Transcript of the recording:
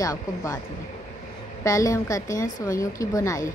आपको बाद में। पहले हम करते हैं सेवइयों की भुनाई।